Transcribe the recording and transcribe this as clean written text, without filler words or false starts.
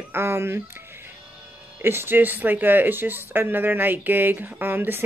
It's just another night gig. The